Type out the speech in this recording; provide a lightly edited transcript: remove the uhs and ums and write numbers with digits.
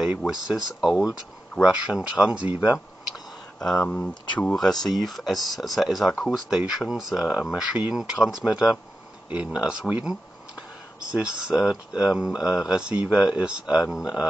With this old Russian transceiver to receive the SRQ station, the machine transmitter in Sweden. This receiver is an